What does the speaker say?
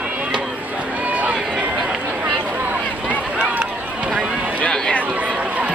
Yeah.